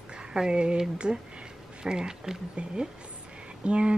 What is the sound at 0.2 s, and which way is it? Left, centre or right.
Speech, centre.